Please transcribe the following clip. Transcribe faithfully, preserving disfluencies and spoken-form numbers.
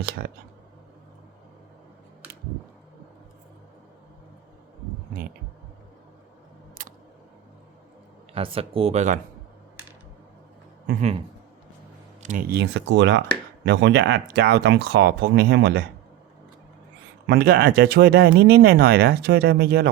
ไม่ใช่ นี่ อัดสกรูไปก่อน นี่ยิงสกรูแล้ว เดี๋ยวผมจะอัดกาวตามขอบพวกนี้ให้หมดเลย มันก็อาจจะช่วยได้นิดๆหน่อยๆนะ ช่วยได้ไม่เยอะหรอก